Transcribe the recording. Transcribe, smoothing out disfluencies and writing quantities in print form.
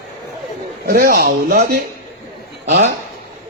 अरे अवलादे हा.